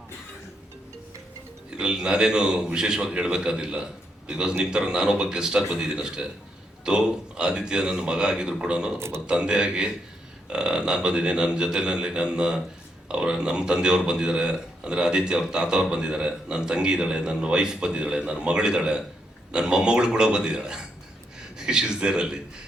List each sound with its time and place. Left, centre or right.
1.8 s speech: centre
9.0 s speech: right
9.2 s speech: centre